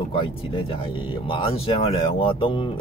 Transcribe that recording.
個季節咧就係晚上啊涼喎，冬。